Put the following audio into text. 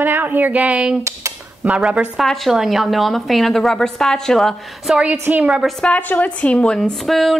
Out here, gang. My rubber spatula, and y'all know I'm a fan of the rubber spatula. So are you team rubber spatula, team wooden spoon?